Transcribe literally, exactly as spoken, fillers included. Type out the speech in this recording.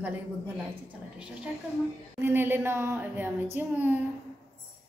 ଲାଗି ବହୁତ ଭଲ ଲାଗୁଛି। ଚାଲ, ଡ୍ରେସଟା ଷ୍ଟାର୍ଟ କର୍ମା। ନେଲେ ନ, ଏବେ ଆମେ ଯିମୁ।